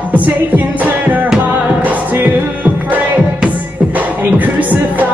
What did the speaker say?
Take and turn our hearts to praise and crucify.